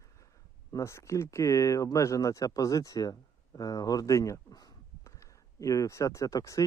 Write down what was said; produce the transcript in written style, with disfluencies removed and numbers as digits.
Наскільки обмежена ця позиція, гординя і вся ця токсичність.